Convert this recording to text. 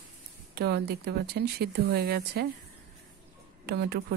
তো দেখতে পাচ্ছেন সিদ্ধ হয়ে গেছে। টমেটোর।